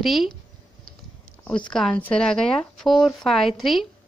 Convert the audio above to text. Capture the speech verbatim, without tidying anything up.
Three, उसका answer आ गया four five three.